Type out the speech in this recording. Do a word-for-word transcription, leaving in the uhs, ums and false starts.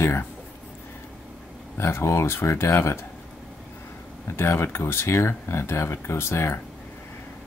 Here. That hole is for a davit. A davit goes here and a davit goes there.